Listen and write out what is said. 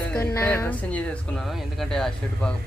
Dress change చేసేసుకున్నాను, ఎందుకంటే ఆ షర్ట్ బాగా.